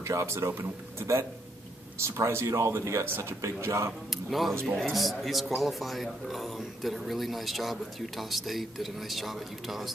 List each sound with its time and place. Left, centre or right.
0.0 s speech: right
0.5 s speech: right
2.0 s speech: right
3.3 s speech: right
4.1 s speech: centre